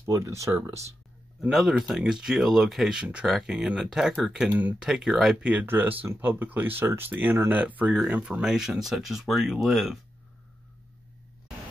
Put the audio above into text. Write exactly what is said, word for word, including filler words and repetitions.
Exploited service. Another thing is geolocation tracking. An attacker can take your I P address and publicly search the internet for your information, such as where you live.